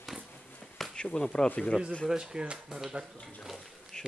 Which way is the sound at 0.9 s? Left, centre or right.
Centre.